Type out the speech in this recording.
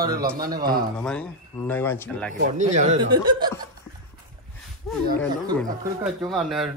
လီၤမၢ်န့ၣ်ဘၣ်, လီၤမၢ်န့ၣ်, နဝဲ ကိးနံၣ်ယၤလၢ အခုကကၠိမးန